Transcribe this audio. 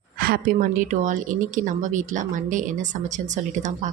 Happy Monday to all. இன்றைக்கி நம்ம வீட்டில் மண்டே என்ன சமைச்சேன்னு சொல்லிட்டு தான்.